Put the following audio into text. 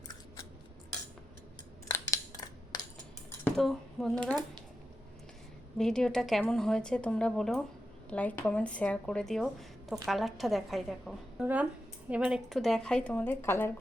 তো বন্ধুরা, ভিডিওটা কেমন হয়েছে তোমরা বলো, like comment share করে দিও। তো কালারটা দেখাই, দেখো বন্ধুরা, এবার একটু দেখাই তোমাদের কালার।